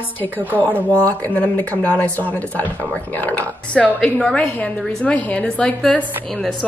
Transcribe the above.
Take Coco on a walk, and then I'm gonna come down. I still haven't decided if I'm working out or not. So ignore my hand. The reason my hand is like this and this